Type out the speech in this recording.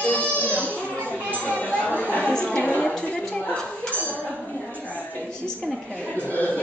Please carry it to the table. She's gonna carry it.